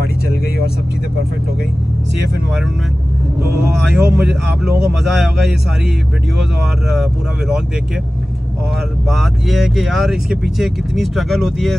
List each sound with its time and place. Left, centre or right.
3.7 s speech: centre
6.9 s speech: centre
9.1 s speech: centre